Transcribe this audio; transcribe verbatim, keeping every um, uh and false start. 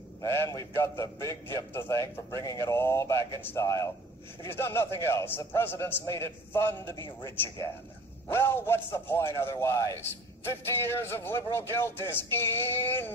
And we've got the big gift to thank for bringing it all back in style. If he's done nothing else, the president's made it fun to be rich again. Well, what's the point otherwise? fifty years of liberal guilt is enough.